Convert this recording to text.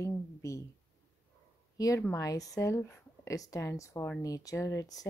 Be. Here myself stands for nature itself.